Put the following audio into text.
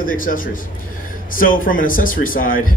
The accessories. So from an accessory side,